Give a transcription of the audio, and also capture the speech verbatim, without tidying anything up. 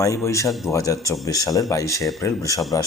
নয় বৈশাখ দু হাজার চব্বিশ সালের বাইশে এপ্রিল বৃষভ রাশি।